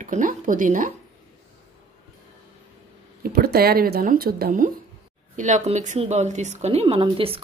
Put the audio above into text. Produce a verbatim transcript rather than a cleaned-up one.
పెట్టుకున్న పుదీనా. ఇప్పుడు తయారీ విధానం చూద్దాము. ఇలా ఒక మిక్సింగ్ బౌల్ తీసుకొని మనం తీసుకు.